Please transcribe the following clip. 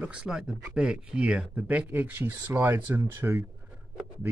Looks like the back, yeah, the back actually slides into the